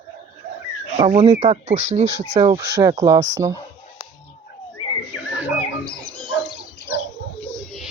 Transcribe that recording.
А вони так пішли, що це взагалі класно.